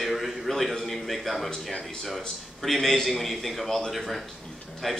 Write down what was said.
It really doesn't even make that much candy. So it's pretty amazing when you think of all the different types.